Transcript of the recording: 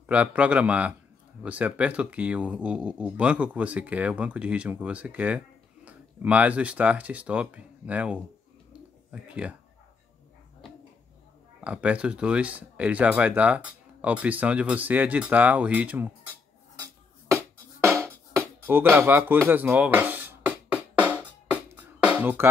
Para programar, você aperta aqui o banco que você quer, o banco de ritmo que você quer, mais o start e stop, né? Aqui, ó. Aperta os dois, ele já vai dar a opção de você editar o ritmo ou gravar coisas novas. No